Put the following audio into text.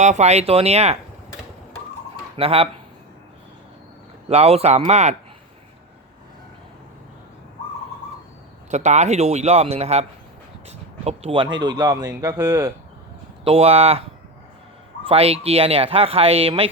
ไฟตัวเนี้ย นะครับ เราสามารถ สตาร์ทให้ดูอีกรอบหนึ่งนะครับ ทบทวนให้ดูอีกรอบหนึ่งก็คือ ตัว ไฟเกียร์เนี่ย ถ้าใครไม่